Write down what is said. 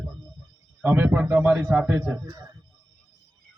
અમે પણ તમારી સાથે છે.